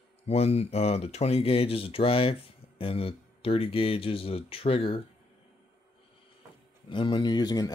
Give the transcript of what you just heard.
The 20 gauge is a drive and the 30 gauge is a trigger. And when you're using an